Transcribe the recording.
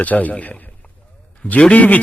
سچائی ہے۔ جیہڑی وی۔